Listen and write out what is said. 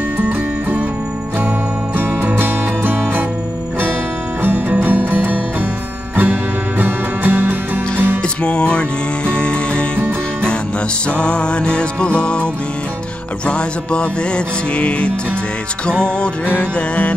It's morning and the sun is below me. I rise above its heat. Today's colder than